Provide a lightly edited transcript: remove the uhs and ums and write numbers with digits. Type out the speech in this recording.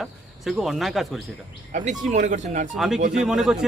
সে খুব অন্যায় কাজ করেছে এটা। আপনি কি মনে করছেন নার্সিং আমি কিছুই মনে করছি।